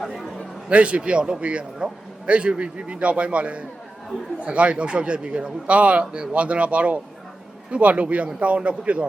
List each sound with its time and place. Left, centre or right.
0.7 s a man's voice: right